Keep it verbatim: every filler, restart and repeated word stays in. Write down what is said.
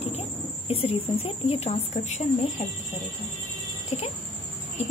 ठीक है, इस रीजन से ये ट्रांसक्रिप्शन में हेल्प करेगा, ठीक है।